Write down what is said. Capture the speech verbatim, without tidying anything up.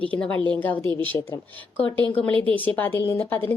ഇരിക്കുന്ന വള്ളിയങ്കാവ് ദേവീക്ഷേത്രം കോട്ടയം കുമളി ദേശീയപാതയിൽ നിന്ന് പതിനഞ്ച്.